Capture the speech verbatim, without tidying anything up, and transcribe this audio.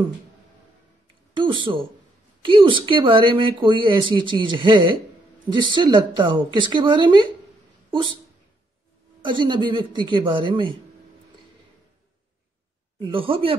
To show कि उसके बारे में कोई ऐसी चीज है जिससे लगता हो। किसके बारे में? उस अजनबी व्यक्ति के बारे में। लोह।